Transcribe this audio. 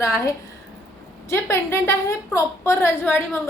आहे. जे पेंडंट आहे, प्रॉपर रजवाडी.